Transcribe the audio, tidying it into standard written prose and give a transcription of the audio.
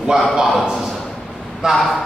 图案化的制程。那。